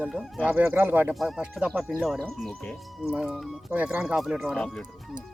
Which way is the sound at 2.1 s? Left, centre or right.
Centre.